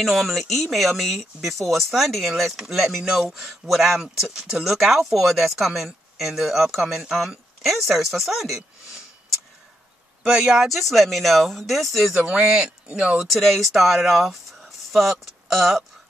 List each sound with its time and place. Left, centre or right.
0.0 s speech: centre
10.2 s speech: centre
12.1 s speech: centre
13.3 s speech: centre